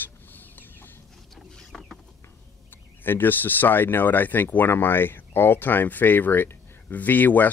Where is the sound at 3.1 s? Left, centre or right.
Left.